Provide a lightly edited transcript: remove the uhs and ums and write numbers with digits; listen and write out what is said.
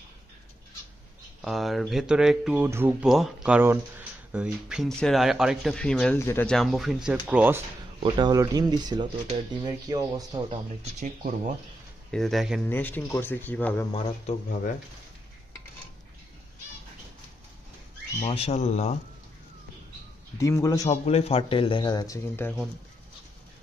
আর ভেতরে একটু ঢুকবো, কারণ ওই ফিন্সের আরেকটা ফিমেল যেটা জাম্বো ফিন্সের ক্রস, ওটা হলো ডিম দিছিল, তো ওটা ডিমের কি অবস্থা ওটা আমরা একটু চেক করব। এই যে দেখেন নেস্টিং করছে কিভাবে মারাত্মকভাবে, মাশাল্লাহ। ডিমগুলো সবগুলোই ফার্টাইল দেখা যাচ্ছে, কিন্তু এখন।